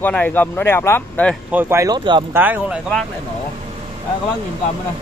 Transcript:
Con này gầm nó đẹp lắm. Đây, thôi quay lốt gầm cái không lại các bác lại nổ. Đây, các bác nhìn gầm này.